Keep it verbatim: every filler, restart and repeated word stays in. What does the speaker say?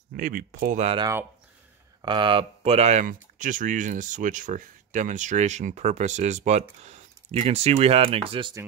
Maybe pull that out. Uh, but I am just reusing the switch for demonstration purposes. But you can see we had an existing